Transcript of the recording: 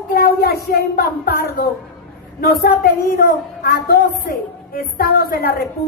Claudia Sheinbaum Pardo nos ha pedido a 12 estados de la República.